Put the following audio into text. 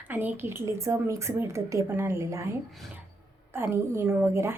आणि एक इडलीचं मिक्स भेटतं ते पण आणलेलं आहे आणि इनो वगैरे.